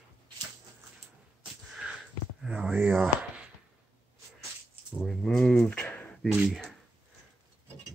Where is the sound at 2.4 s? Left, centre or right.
Centre.